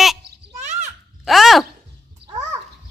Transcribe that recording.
เออ